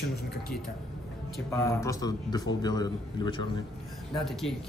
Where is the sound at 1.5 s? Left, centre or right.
Centre.